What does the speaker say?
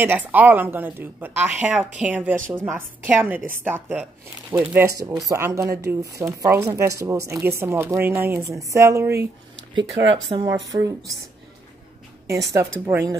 And that's all I'm going to do. But I have canned vegetables. My cabinet is stocked up with vegetables. So I'm going to do some frozen vegetables and get some more green onions and celery. Pick her up some more fruits and stuff to bring to